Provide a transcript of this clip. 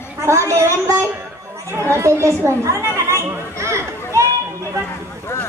ઓ Devenbhai, ઓ તેજસભાઈ.